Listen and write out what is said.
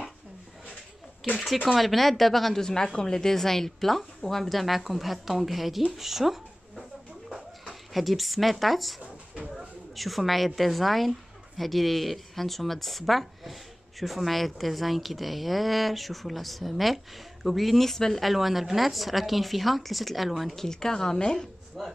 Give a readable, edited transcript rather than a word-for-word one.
كيف قلت لكم البنات، دابا غندوز معكم les designs ال plat، وغنبدا معكم بهاد ال tongs هادي. شو هادي بالسميطات، شوفوا معايا ال design هادي، هانتوما د الصبع، شوفوا معايا ال design كي داير، شوفوا la semelle. وبالنسبة للالوان البنات راه كاين فيها ثلاثة الألوان، كاين الكراميل.